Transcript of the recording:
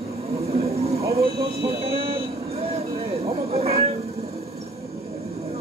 অবৈধ সরকারের।